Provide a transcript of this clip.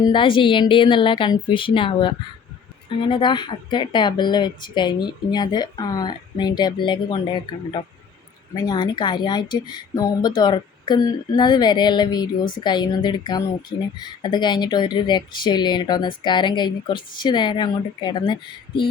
എന്താ ചെയ്യേണ്ടതെന്നുള്ള കൺഫ്യൂഷൻ ആവുക. അങ്ങനെ ഇതാ ഒക്കെ ടേബിളിൽ വെച്ച് കഴിഞ്ഞ് ഇനി അത് മെയിൻ ടേബിളിലേക്ക് കൊണ്ടുപോയി വെക്കണം കേട്ടോ. അപ്പം ഞാൻ കാര്യമായിട്ട് നോമ്പ് തുറക്കുന്നത് വരെയുള്ള വീഡിയോസ് കഴിയുന്നത് എടുക്കാൻ നോക്കീന്. അത് കഴിഞ്ഞിട്ട് ഒരു രക്ഷയില്ല കേട്ടോ. നിസ്കാരം കഴിഞ്ഞ് കുറച്ച് നേരം അങ്ങോട്ട് കിടന്ന്.